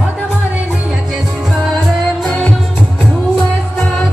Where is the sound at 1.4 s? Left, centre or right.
Centre.